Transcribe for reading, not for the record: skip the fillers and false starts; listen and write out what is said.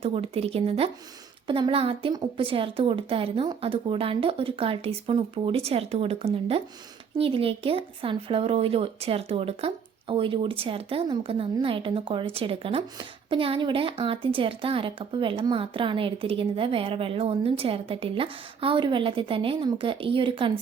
കൊടുത്തിരിക്കുന്നത്. അപ്പോൾ നമ്മൾ ആദ്യം ഉപ്പ് ചേർത്ത് കൊടുത്തായിരുന്നു. അതുകൂടാണ്ട് ഒരു 1/4 ടീസ്പൂൺ ഉപ്പ് കൂടി ചേർത്ത് കൊടുക്കുന്നുണ്ട്. ഇനി ഇതിലേക്ക് സൺഫ്ലവർ ഓയിൽ ചേർത്ത് കൊടുക്കാം. ഓയിൽ കൂടി ചേർത്ത് നമുക്ക് നന്നായിട്ടൊന്ന് കുഴച്ചെടുക്കണം. അപ്പോൾ ഞാനിവിടെ ആദ്യം ചേർത്ത 1/2 കപ്പ് വെള്ളം മാത്രമാണ് എടുത്തിരിക്കുന്നത്. വേറെ വെള്ളം ഒന്നും ചേർത്തിട്ടില്ല. ആ ഒരു വെള്ളത്തിൽ തന്നെ നമുക്ക് ഈ ഒരു